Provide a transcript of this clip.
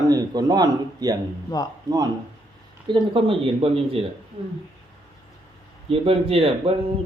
นี่ก็นอนอยู่เตียง บ่ นอน ก็จะมีคนมายืนเบิ่งจังซี่แหละ ยืนเบิ่งจังซี่แหละเบิ่ง